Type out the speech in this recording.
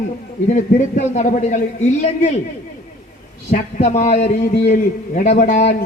ഇതിന് തിരുത്തൽ നടപടികൾ ഇല്ലെങ്കിൽ ശക്തമായ രീതിയിൽ ഇടപെടാൻ.